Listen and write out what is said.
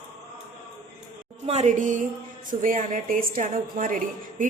Upma ready. சுவையான டேஸ்டான upma ready.